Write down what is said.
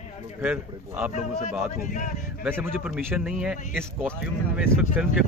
फिर आप लोगों से बात होगी। वैसे मुझे परमिशन नहीं है इस कॉस्ट्यूम में, इस वक्त फिल्म के।